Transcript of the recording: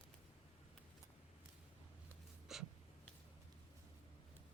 (no speech)